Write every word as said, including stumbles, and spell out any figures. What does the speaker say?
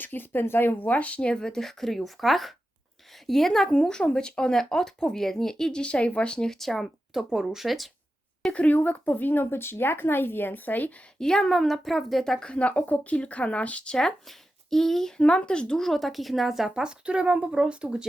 Spędzają właśnie w tych kryjówkach. Jednak muszą być one odpowiednie i dzisiaj właśnie chciałam to poruszyć. Kryjówek powinno być jak najwięcej. Ja mam naprawdę tak na oko kilkanaście i mam też dużo takich na zapas, które mam po prostu gdzieś.